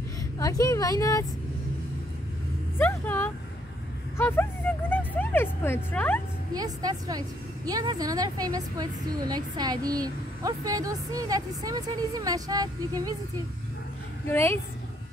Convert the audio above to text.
Okay, why not? Zahra, Hafez is a good and famous poet, right? Yes, that's right. Iran has another famous poet too, like Saadi or Ferdowsi, that his cemetery is in Mashhad. You can visit it. Great.